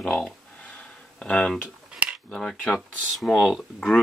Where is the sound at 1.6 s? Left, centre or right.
Centre.